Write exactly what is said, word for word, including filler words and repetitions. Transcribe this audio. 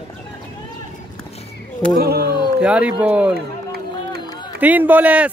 ओ प्यारी बॉल, तीन बॉल है।